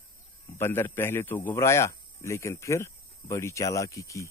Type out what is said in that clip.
बंदर पहले तो घबराया, लेकिन फिर बड़ी चालाकी की।